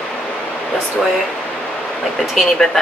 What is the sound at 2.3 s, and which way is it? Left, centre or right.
Speech, centre.